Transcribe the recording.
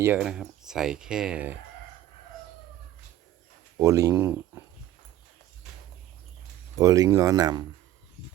เยอะนะครับ ใส่แค่ โอลิงล้อนำ